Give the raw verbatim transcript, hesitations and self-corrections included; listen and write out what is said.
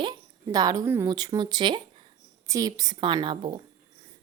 দারুণ মুচমুচে চিপস বানাবো।